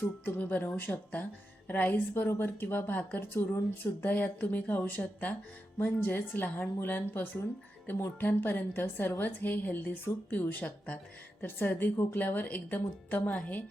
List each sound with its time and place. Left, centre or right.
0.3 s a woman's voice: left